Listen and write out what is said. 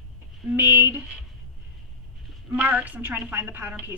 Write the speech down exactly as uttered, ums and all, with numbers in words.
made marks. I'm trying to find the pattern piece.